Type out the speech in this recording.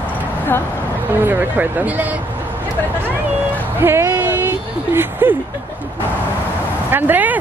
Huh? I'm gonna record them. Hey! Andres!